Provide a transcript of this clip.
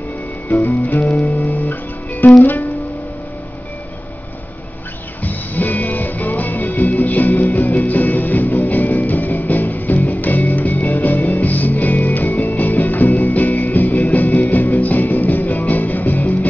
Midnight on the beach in the Mediterranean, and I miss you. Laying here taking it all in.